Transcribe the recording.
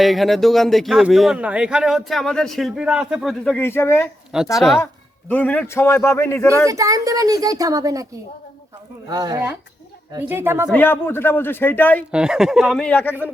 এখানে দোকান দিয়ে কি হবে? কাস্টমার না, এখানে হচ্ছে আমাদের শিল্পীরা আছে প্রতিযোগী হিসেবে। তারা 2 মিনিট সময় পাবে নিজেরা। নিজে টাইম দেবে, নিজেই থামাবে নাকি? হ্যাঁ, নিজেই থামাবে। রিয়া আপু যেটা বলছে সেইটাই। তো আমি এক একজন।